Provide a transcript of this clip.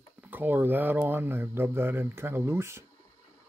Color that on. I've dubbed that in kind of loose.